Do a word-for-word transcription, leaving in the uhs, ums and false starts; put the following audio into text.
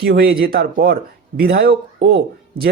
হয়ে জেতার পর বিধায়ক ও।